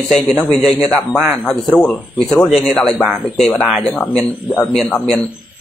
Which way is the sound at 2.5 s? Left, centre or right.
Centre.